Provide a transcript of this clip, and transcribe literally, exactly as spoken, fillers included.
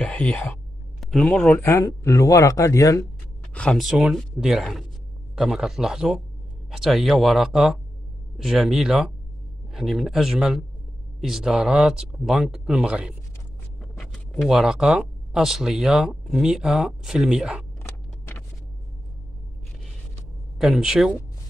شحيحة. نمر الآن للورقة ديال خمسون درهم، كما كتلاحظوا حتى هي ورقة جميلة، يعني من أجمل إصدارات بنك المغرب، ورقة أصلية مئة في المئة. كنمشيو.